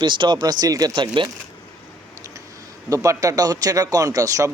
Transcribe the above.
পিসটাও আপনার সিল্কের থাকবে। দোপাট্টাটা হচ্ছে এটা কন্ট্রাস্ট, সব।